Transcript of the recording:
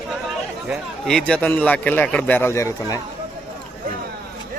ఈ జతని లాక్కెళ్ళి అక్కడ బేరాలు జరుగుతున్నాయి.